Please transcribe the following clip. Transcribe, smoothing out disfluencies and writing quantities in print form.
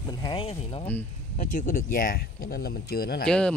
Mình hái thì nó chưa có được già, cho nên là mình chừa nó lại. Chứ.